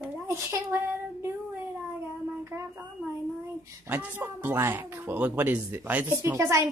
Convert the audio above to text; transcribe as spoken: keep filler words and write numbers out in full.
But I can't let him do it. I got Minecraft on my mind. Why does it smoke black? What, like, what is it? Why does it smoke? It's because I'm.